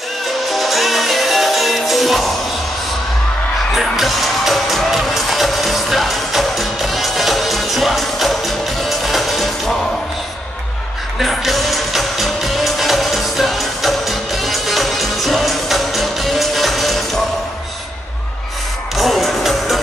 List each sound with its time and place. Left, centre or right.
0.5 s music: centre
3.7 s music: centre
11.1 s music: centre
18.9 s music: centre